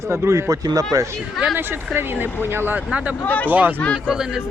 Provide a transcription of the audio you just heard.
На другий, потім на перший. Я насчет крові не поняла. Надо буде, Плазму. Я ніколи не.